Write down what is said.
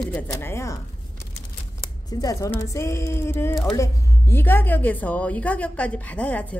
드렸잖아요. 진짜 저는 세일을 원래 이 가격에서 이 가격까지 받아야 제가.